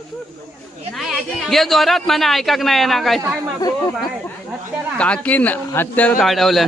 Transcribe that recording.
घे जोरात म्हणा, ऐकाक नाही ना काय. काकी हत्यारात अडवलं.